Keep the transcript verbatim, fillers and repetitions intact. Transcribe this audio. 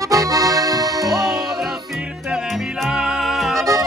Podrás irte de mi lado.